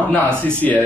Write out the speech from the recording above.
No, sì,